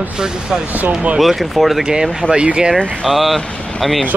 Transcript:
Circus so much. We're looking forward to the game. How about you, Ganner? I mean,